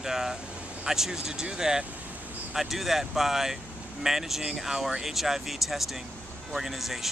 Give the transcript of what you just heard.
I choose to do that. I do that by managing our HIV testing organization.